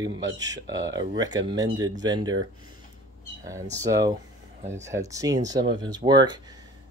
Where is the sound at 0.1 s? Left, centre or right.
Right.